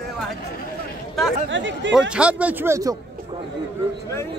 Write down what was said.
وشحال باش بعتو؟